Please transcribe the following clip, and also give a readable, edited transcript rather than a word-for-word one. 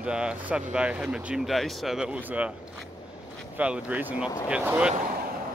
Saturday I had my gym day, so that was a valid reason not to get to it.